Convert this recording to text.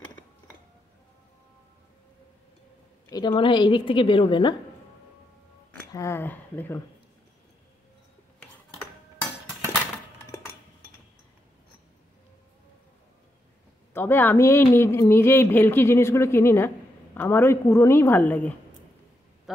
এটা মনে হয় এই দিক থেকে বেরোবে না? হ্যাঁ দেখুন, তবে আমি এই নিজেই ভেলকি জিনিসগুলো কিনি না, আমার ওই কুড়োনিই ভাল লাগে।